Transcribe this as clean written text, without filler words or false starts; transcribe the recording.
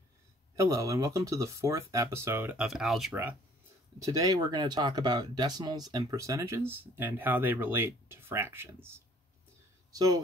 Hello, and welcome to the fourth episode of Algebra. Today we're going to talk about decimals and percentages and how they relate to fractions. So